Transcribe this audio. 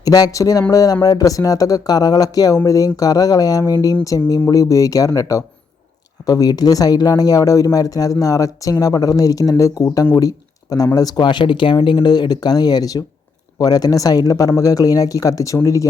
ഇത് ആക്ച്വലി നമ്മൾ നമ്മുടെ ഡ്രസ്സിനകത്തൊക്കെ കറകളൊക്കെ ആകുമ്പോഴത്തേക്കും കറ കളയാൻ വേണ്ടിയും ചെമ്മീൻ പുളി ഉപയോഗിക്കാറുണ്ട് കേട്ടോ. അപ്പോൾ വീട്ടിൽ സൈഡിലാണെങ്കിൽ അവിടെ ഒരു മരത്തിനകത്ത് നിറച്ചിങ്ങനെ പടർന്നിരിക്കുന്നുണ്ട് കൂട്ടം കൂടി. അപ്പോൾ നമ്മൾ സ്ക്വാഷ് അടിക്കാൻ വേണ്ടി ഇങ്ങോട്ട് എടുക്കാമെന്ന് വിചാരിച്ചു. പോരാത്തതിന് സൈഡിലെ പറമ്പൊക്കെ ക്ലീനാക്കി കത്തിച്ചുകൊണ്ടിരിക്കുകയാണ്.